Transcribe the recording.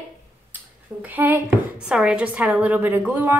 Okay, sorry, I just had a little bit of glue on.